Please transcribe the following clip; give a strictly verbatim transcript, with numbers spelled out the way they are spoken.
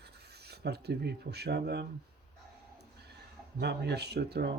W Smart T V posiadam. Mam jeszcze to.